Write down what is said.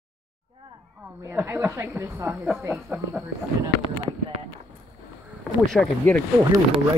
Oh man, I wish I could have saw his face when he first stood over like that. I wish I could get it. Oh, here we go, right.